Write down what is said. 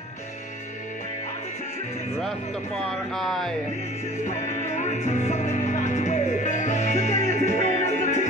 Rastafari. Today it is known as the